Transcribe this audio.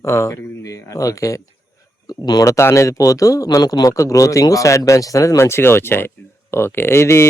పెరిగింది అట్లా. ఓకే. ముడత అనేది పోతూ మనకు మొక్క గ్రోతింగ్, సైడ్ బ్రాంచెస్ అనేది మంచిగా వచ్చాయి. ఓకే. ఇది.